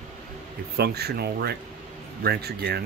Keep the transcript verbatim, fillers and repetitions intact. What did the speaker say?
A functional wrench again.